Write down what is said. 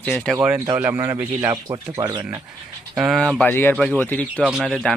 চেষ্টা করেন তাহলে আপনারা বেশি লাভ করতে পারবেন না। কেননা বাজিগার পাখি অতিরিক্ত আপনাদের দানা।